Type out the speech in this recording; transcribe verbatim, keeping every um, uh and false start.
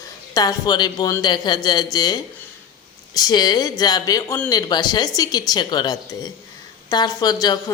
তারপরে বোন দেখা যায় যে সে যাবে অন্যের বাসায় চিকিৎসা করাতে। তারপর যখন।